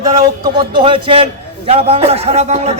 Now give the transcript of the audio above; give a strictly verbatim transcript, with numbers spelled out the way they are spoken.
যারা ঐক্যবদ্ধ হয়েছেন, যারা বাংলা সারা বাংলা।